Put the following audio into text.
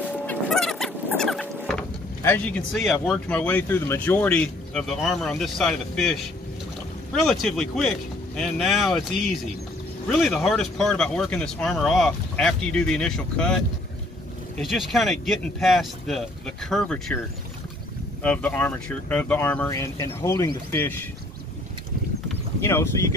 As you can see, I've worked my way through the majority of the armor on this side of the fish relatively quick, and now it's easy. Really, the hardest part about working this armor off after you do the initial cut is just kind of getting past the curvature of the armature of the armor and holding the fish, so you can.